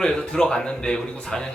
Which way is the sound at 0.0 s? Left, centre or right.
Centre.